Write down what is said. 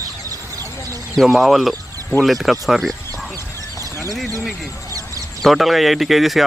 ఇక మా వాళ్ళు పూలు ఎత్తుకొస్తారు. టోటల్గా 80 కేజీస్.